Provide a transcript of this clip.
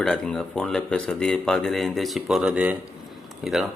விடாதீங்க. ஃபோனில் பேசுறது, பாதியில் எந்திரிச்சு போகிறது, இதெல்லாம்.